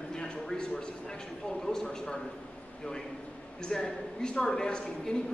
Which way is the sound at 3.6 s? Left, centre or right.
Centre.